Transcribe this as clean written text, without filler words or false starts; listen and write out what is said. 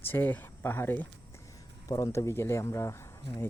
হচ্ছে পাহাড়ে পরন্ত বিকেলে আমরা।